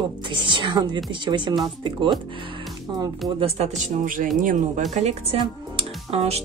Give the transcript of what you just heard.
2018 год. Вот, достаточно уже не новая коллекция.